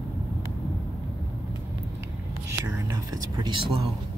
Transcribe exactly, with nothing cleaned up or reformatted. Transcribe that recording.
Sure enough, it's pretty slow.